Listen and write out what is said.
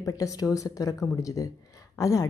மேற்பட்ட ஸ்டோர்ஸை திறக்க முடிஞ்சுது. அதை.